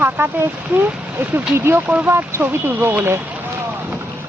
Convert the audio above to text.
ফাঁকাতে এসছি, একটু ভিডিও করবো আর ছবি তুলবো বলে।